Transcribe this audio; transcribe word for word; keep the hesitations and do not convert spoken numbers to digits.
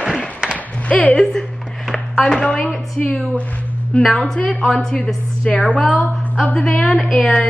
Is I'm going to mount it onto the stairwell of the van and